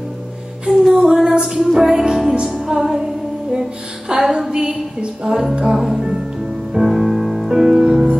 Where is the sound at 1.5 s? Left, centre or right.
Centre.